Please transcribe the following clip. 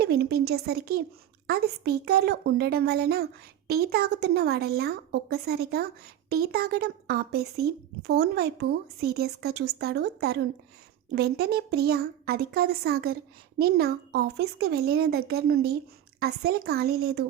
వినిపించేసరికి అది స్పీకర్లో ఉండడం వలన టీ తాగుతున్న వాడల్లా ఒక్కసారిగా టీ తాగడం ఆపేసి ఫోన్ వైపు సీరియస్గా చూస్తాడు తరుణ్. వెంటనే ప్రియ, అది కాదు సాగర్, నిన్న ఆఫీస్కి వెళ్ళిన దగ్గర నుండి అస్సలు ఖాళీ లేదు.